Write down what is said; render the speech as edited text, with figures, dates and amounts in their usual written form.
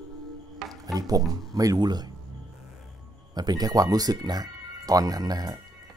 อันนี้ผมไม่รู้เลย มันเป็นแค่ความรู้สึกนะตอนนั้นนะฮะ